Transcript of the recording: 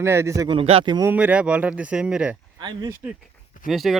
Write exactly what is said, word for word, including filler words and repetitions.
দিছে কোনো গাতি মু মেরে বলটার দিছে মেরে। I mistake. Mistake.